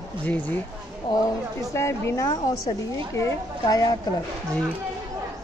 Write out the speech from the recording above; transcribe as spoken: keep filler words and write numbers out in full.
जी जी। और तीसरा है बिना औषधीय के कायाकल्प। जी।